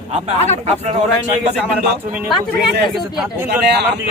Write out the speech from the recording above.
আপনারা অনেক সাংবাদিক। ওখানে।